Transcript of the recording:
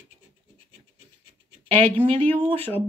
Egymilliós, a